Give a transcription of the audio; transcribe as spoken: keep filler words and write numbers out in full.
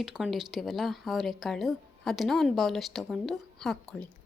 ಇಟ್ಕೊಂಡಿರ್ತೀವಲ್ಲ ಅವರೆಕಾಳು, ಅದನ್ನು ಒಂದು ಬೌಲಷ್ಟು ತೊಗೊಂಡು ಹಾಕ್ಕೊಳ್ಳಿ.